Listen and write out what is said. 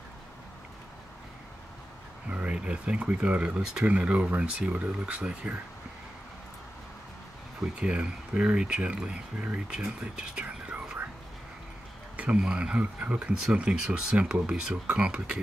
All right, I think we got it. Let's turn it over and see what it looks like here. If we can. Very gently, very gently, just turn it over. Come on, how can something so simple be so complicated?